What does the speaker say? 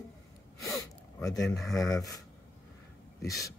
I then have this